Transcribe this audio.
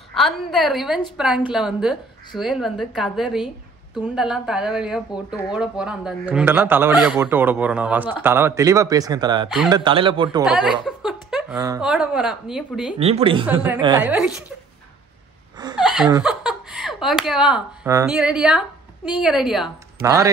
அந்த ரிவெஞ்ச் பிராங்க்ல வந்து சுஹேல் வந்து கதறி துண்டெல்லாம் தலைவலியா போட்டு ஓட போறான். அந்த துண்டெல்லாம் தலைவலியா போட்டு ஓட போறோம். நான் தலை தெளிவா பேசுங்க. தலை துண்டை தலையில போட்டு ஓட போறோம். ஓட போறான். நீ புடி, நீ புடி. சொல்றேன், எனக்கு கை வலிக்குது. ஓகேவா? நீ ரெடியா? நீங்க ரெடியா? நான்.